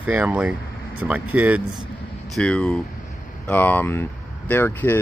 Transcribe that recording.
Family, to my kids, to their kids.